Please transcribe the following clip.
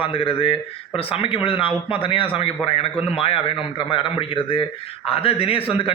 உட்காந்துக்கிறது, அப்புறம் சமைக்கும் பொழுது நான் உப்புமா தனியாக சமைக்க போகிறேன், எனக்கு வந்து மாயா வேணும்ன்ற மாதிரி அடம் பிடிக்கிறது. அதை தினேஷ் வந்து.